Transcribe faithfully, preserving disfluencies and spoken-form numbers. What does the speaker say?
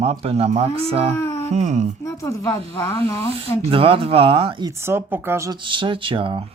Mapę na maksa. Hmm. No to dwa dwa, no. Kończymy. dwa dwa i co pokaże trzecia?